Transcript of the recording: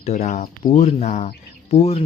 Purna.